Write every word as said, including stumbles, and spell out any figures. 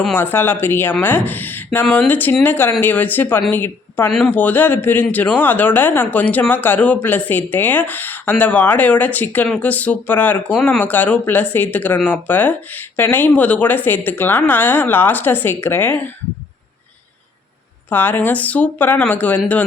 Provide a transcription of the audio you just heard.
மசாலா பிரியாமல் நம்ம வந்து சின்ன கரண்டியை வச்சு பண்ணி பண்ணும்போது அது பிரிஞ்சிரும். அதோட நான் கொஞ்சமாக கருவேப்பிலை சேர்த்தேன். அந்த வாடையோட சிக்கனுக்கு சூப்பராக இருக்கும். நம்ம கருவேப்பிலை சேர்த்துக்கிறணும். அப்போ பிணையும் போது கூட சேர்த்துக்கலாம். நான் லாஸ்ட்டாக சேர்க்குறேன். பாருங்கள், சூப்பராக நமக்கு வெந்து.